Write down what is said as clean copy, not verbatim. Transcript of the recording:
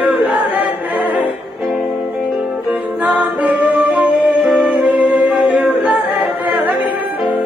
揺られて、波に揺られて。 Let me